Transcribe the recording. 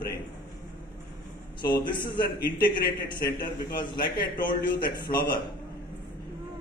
Brain. So this is an integrated center because, like I told you, that flower.